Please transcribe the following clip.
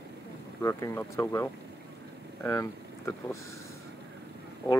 Working not so well, and that was all.